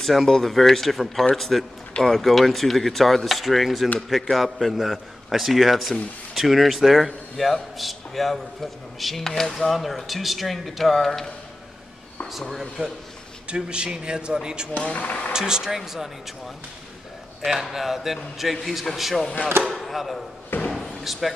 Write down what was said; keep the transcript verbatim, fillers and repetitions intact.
Assemble the various different parts that uh, go into the guitar, the strings and the pickup, and the, I see you have some tuners there. Yep, yeah, we're putting the machine heads on. They're a two-string guitar. So we're gonna put two machine heads on each one, two strings on each one. And uh, then J P's gonna show them how to, how to expect